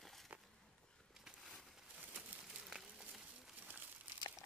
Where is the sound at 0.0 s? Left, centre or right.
Centre.